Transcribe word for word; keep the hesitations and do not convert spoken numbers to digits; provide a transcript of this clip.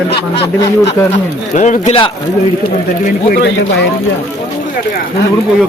പന്ത്രണ്ട് മേനി കൊടുക്കാറ് ഞാൻ. ഞാൻ എടുത്തില്ല. അത് മേടിക്കാൻ പന്ത്രണ്ട് മേനിക്ക് മേടിക്കാൻ വയറില്ല. നൂറും പോയി.